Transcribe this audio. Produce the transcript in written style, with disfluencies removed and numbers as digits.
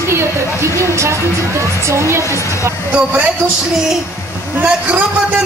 И атрактивни участници в традиционния фестивал. Добре дошли на групата.